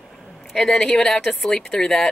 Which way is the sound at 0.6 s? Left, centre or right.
Centre.